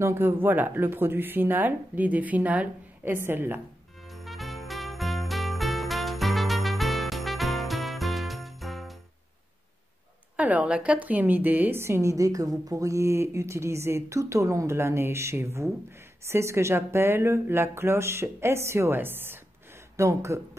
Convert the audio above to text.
Donc voilà, le produit final, l'idée finale est celle-là. Alors, la quatrième idée, c'est une idée que vous pourriez utiliser tout au long de l'année chez vous. C'est ce que j'appelle la cloche SOS. Donc,